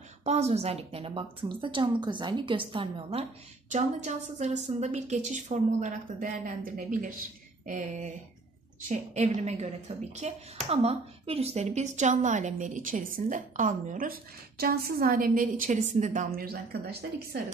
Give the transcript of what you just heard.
Bazı özelliklerine baktığımızda canlılık özelliği göstermiyorlar. Canlı cansız arasında bir geçiş formu olarak da değerlendirilebilir. Evrime göre tabii ki, ama virüsleri biz canlı alemleri içerisinde almıyoruz. Cansız alemleri içerisinde de almıyoruz arkadaşlar. İkisi arasında.